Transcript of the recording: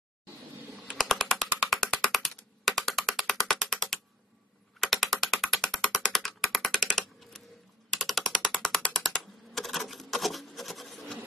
(no speech)